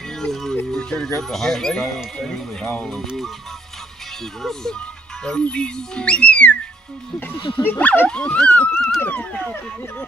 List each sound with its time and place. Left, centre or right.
0.2 s speech: centre
4.4 s speech: centre
7.2 s speech: left
8.1 s speech: centre